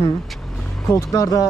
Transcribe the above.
Koltuklar da